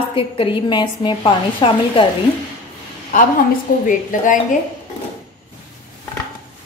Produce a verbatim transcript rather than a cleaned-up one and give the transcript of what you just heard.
के करीब मैं इसमें पानी शामिल कर रही हूँ। अब हम इसको वेट लगाएंगे।